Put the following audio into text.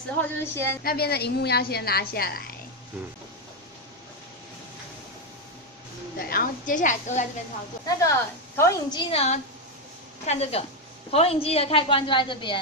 时候就是先那边的荧幕要先拉下来。对，然后接下来都在这边操作。那个投影机呢？看这个投影机的开关就在这边。